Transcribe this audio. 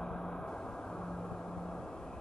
(no speech)